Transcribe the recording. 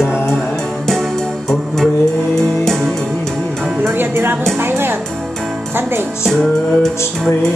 Thine own way. Gloria de Ramos tayo ngayon. Sunday. Search me.